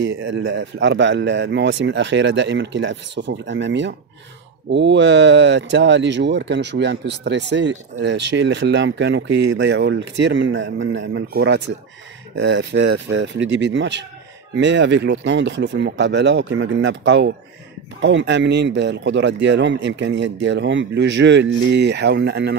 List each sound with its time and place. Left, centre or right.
0.0 s speech: right